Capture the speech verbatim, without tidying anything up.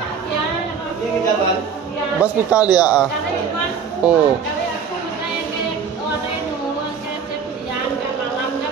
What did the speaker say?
Bas hospital dia ah. Oh.